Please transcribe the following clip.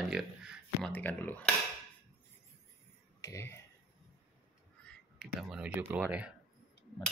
Lanjut, matikan dulu. Oke, kita menuju keluar ya.